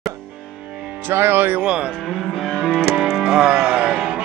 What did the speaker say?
Try all you want.